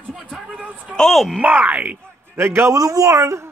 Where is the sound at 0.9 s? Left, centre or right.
Centre.